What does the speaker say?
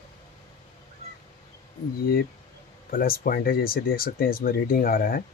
ये plus point है, जैसे देख सकते हैं इसमें रीडिंग आ रहा है।